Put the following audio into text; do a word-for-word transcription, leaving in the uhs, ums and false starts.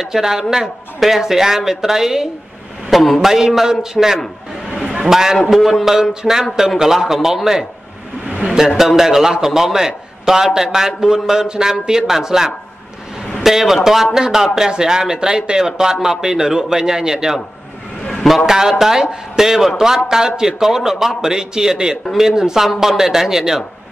ច្រើនណាស់។ ព្រះសិអាមេត្រីប្រាំបីម៉ឺនឆ្នាំ បានបួនម៉ឺនឆ្នាំទៅកន្លោះកំមុំទេ តែទៅតែកន្លោះកំមុំទេ តើតែបានបួនម៉ឺនឆ្នាំទៀតបានស្លាប់។ ទេវទត្តណាដល់ព្រះសិអាមេត្រី ទេវទត្តមកពីនរកវិញហើយញាតិញោម មកកើតទៅ ទេវទត្តកើតជាកូនរបស់បរិជាទៀត មានសន្សំបុណ្យដែរតែញាតិញោម។